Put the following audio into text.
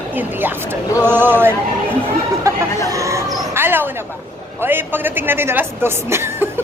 In the afternoon. Alaw na ba? O eh, pagdating natin alas 2 na.